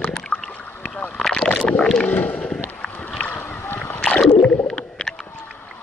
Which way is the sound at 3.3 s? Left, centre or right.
Left.